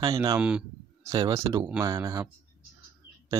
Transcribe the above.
ให้นำเศษวัสดุมานะครับ เป็น